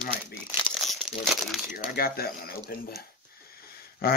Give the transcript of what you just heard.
Might be a little easier. I got that one open, but